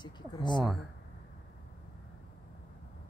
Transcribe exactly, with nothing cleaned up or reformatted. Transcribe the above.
Які Ой. красиві.